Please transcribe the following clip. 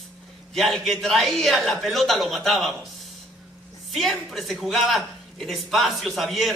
Y al que traía la pelota lo matábamos. Siempre se jugaba en espacios abiertos.